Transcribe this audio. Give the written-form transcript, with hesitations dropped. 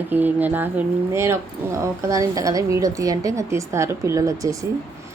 ఇంకా నాకు నేను ఒక్కదాని కదా వీడియో తీయంటే ఇంకా తీస్తారు పిల్లలు వచ్చేసి.